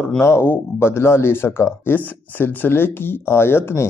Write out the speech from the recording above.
ना वो बदला ले सका। इस सिलसिले की आयत ने।